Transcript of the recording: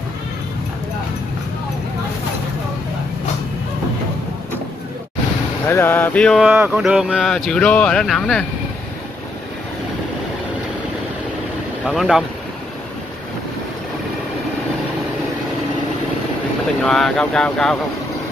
Đây là view con đường Triệu Đô ở Đà Nẵng nè. Phạm Văn Đồng. Cái tòa nhà cao cao cao không?